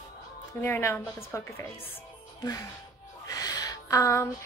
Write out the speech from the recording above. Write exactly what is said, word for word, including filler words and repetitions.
You never know about this poker face. um,